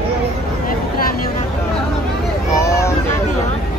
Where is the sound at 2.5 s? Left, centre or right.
Centre.